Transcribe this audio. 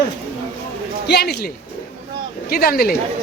কি আনিসলি? কি দাম দিলি?